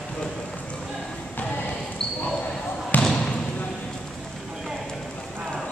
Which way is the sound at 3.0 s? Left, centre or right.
Centre.